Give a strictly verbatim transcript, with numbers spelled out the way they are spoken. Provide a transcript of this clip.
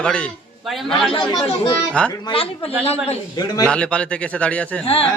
বাড়ি? হ্যাঁ, লালেপালে থেকে এসে দাঁড়িয়ে আছেন।